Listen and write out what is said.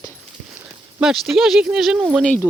Бачите, я ж їх не жену, вони йдуть.